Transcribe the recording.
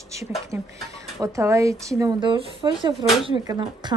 Чӣ мекунем? Оталаи чӣ ном дошт? Фоиша фуромӯш мекунам.